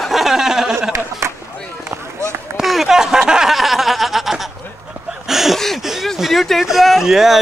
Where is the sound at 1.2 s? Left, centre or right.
Right.